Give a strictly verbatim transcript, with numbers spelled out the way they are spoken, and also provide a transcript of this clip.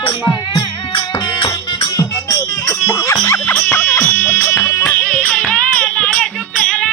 போதுமா?